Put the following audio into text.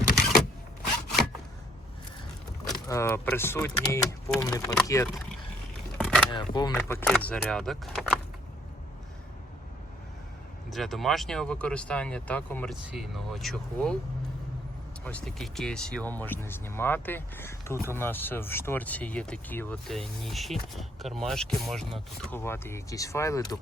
Присутній повний пакет зарядок для домашнього використання та комерційного. Чохол. Ось такий кейс, його можна знімати. Тут у нас в шторці є такі от ніші, кармашки, можна тут ховати якісь файли.